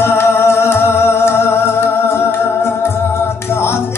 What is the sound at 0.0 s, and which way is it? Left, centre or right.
Music, left.